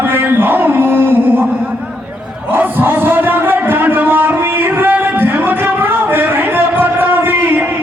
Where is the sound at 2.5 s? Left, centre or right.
Right.